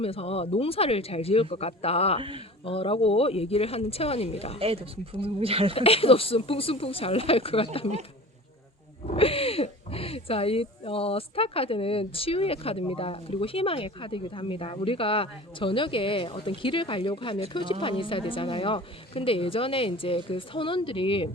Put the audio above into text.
면서 농사를 잘 지을 것 같다 라고 얘기를 하는 채원입니다. 애도 숨풍숨풍 잘 나. 애도 숨풍숨풍 잘 날 것 같답니다. 자, 이 스타 카드는 치유의 카드입니다. 그리고 희망의 카드이기도 합니다. 우리가 저녁에 어떤 길을 가려고 하면 표지판이 있어야 되잖아요. 근데 예전에 이제 그 선원들이